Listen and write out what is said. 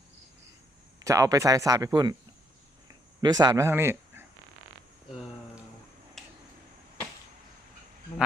จะเอาไปใส่สาดไปพุ่น หรือสาดมาทางนี้ เอ่อ